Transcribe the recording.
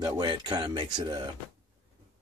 That way it kind of makes it a